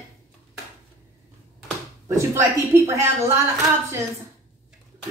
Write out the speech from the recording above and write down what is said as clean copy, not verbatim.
But you feel like these people have a lot of options.